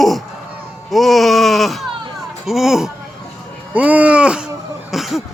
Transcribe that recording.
오! 오! 오!